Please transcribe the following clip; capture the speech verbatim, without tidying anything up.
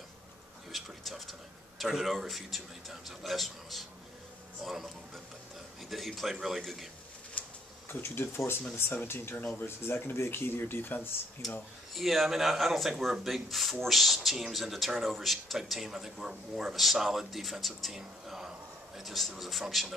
He was pretty tough tonight. Turned it over a few too many times. That last one I was on him a little bit, but uh, he did, he played really good game. Coach, you did force them into seventeen turnovers. Is that gonna be a key to your defense? You know. Yeah, I mean, I, I don't think we're a big force teams into turnovers type team. I think we're more of a solid defensive team. Uh, it just it was a function of.